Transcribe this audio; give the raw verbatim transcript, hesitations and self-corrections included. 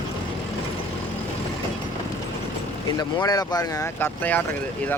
இந்த மூலையில் பாருங்கள், கத்தையாட்டம் இருக்குது. இதெல்லாம்.